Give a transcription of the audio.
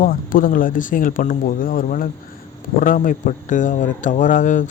அற்புதங்கள் அதிசயங்கள் பண்ணும்போது அவர் மேலே பொறாமைப்பட்டு அவரை தவறாக.